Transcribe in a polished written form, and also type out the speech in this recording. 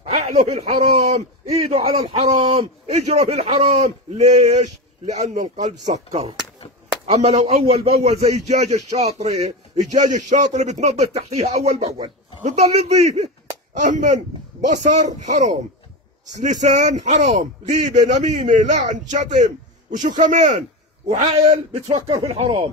عقله في الحرام، ايده على الحرام، اجره في الحرام. ليش؟ لأنه القلب سكر. أما لو أول بأول زي الدجاجة الشاطرة، الدجاجة الشاطرة بتنظف تحتيها أول بأول، بتضل نظيفة. أما بصر حرام، لسان حرام، غيبة، نميمة، لعن، شتم، وشو كمان، وعقل بتفكر في الحرام.